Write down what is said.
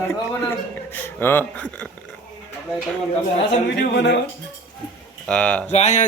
હા. વિડીયો બનાવો. હા. જો અહીંયા.